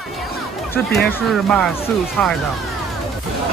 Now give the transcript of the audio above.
这边是卖素菜的。